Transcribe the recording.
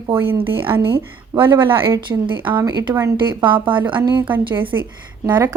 పోయింది అని వలవల ఏడ్చింది. ఆమె ఇటువంటి పాపాలు అనేకం చేసి నరక.